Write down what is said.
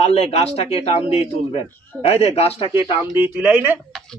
পারলে গাছটাকে টান দিয়ে তুলবেন। এই যে গাছটাকে টান দিয়ে তুলাই নে।